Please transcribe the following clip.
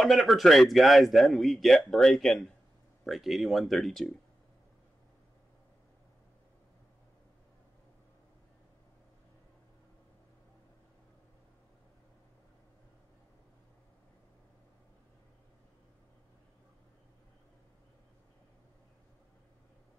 1 minute for trades, guys. Then we get breaking. Break 8132.